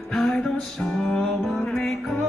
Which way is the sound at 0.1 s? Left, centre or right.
Centre.